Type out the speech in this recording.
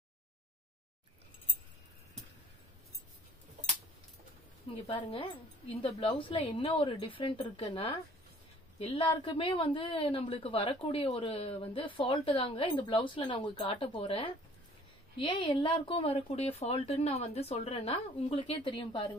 இங்க பாருங்க, இந்த பிளவுஸ்ல என்ன ஒரு டிஃப்ரெண்ட் இருக்குன்னா, எல்லாருக்குமே வந்து நம்மளுக்கு வரக்கூடிய ஒரு வந்து ஃபால்ட் தாங்க இந்த பிளவுஸ்ல நான் உங்களுக்கு காட்ட போறேன். ஏன் எல்லாருக்கும் வரக்கூடிய ஃபால்ட்டுன்னு நான் வந்து சொல்றேன்னா உங்களுக்கே தெரியும் பாருங்க.